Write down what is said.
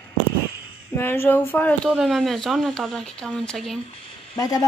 Ben, je vais vous faire le tour de ma maison en attendant qu'il termine sa game. Ben,